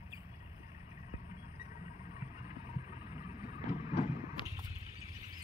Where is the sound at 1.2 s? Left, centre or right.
Left.